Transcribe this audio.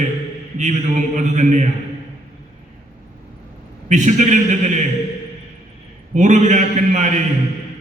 ജീവിതവും അതുതന്നെയാണ്. വിശുദ്ധ ഗ്രന്ഥത്തിലെ പൂർവ്വപിതാക്കന്മാരെയും.